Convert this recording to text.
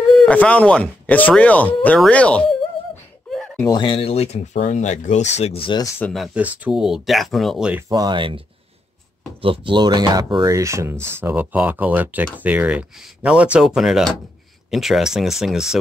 I found one. It's real. They're real. Single-handedly confirmed that ghosts exist and that this tool will definitely find the floating apparitions of apocalyptic theory. Now let's open it up. Interesting, this thing is so